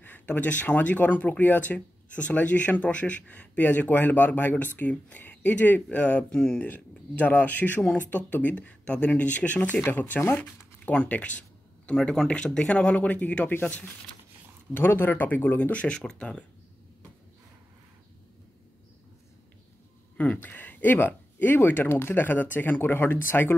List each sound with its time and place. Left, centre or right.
0.0 s speech: left
20.2 s speech: left